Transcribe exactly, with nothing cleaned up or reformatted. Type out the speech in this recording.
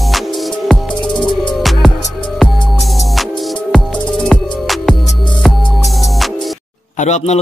আৰু আপোনালোকে।